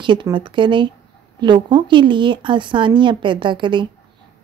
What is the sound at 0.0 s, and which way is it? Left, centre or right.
A woman's voice, centre.